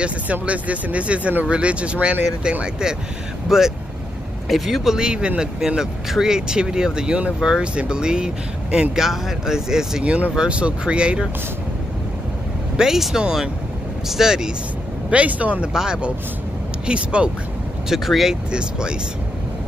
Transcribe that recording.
Just as simple as this, and this isn't a religious rant or anything like that. But if you believe in the creativity of the universe and believe in God as the universal creator, based on studies, based on the Bible, he spoke to create this place.